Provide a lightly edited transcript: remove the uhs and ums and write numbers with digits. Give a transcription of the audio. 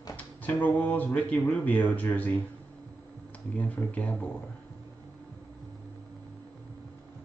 Timberwolves, Ricky Rubio jersey. Again for Gabor.